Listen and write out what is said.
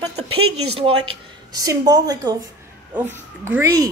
But the pig is like symbolic of greed.